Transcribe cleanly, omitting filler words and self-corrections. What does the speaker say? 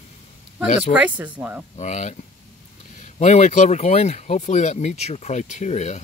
Well, the price is low. All right. Well, anyway, Clevercoin, hopefully that meets your criteria.